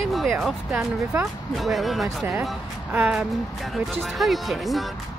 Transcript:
We're off down the river. We're almost there. We're just hoping.